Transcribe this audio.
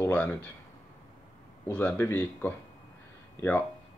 Tulee nyt useampi viikko. Ja